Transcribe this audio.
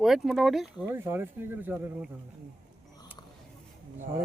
Wait মোটামুটি? ওই 3.5 kilo 4-এর মতো হবে।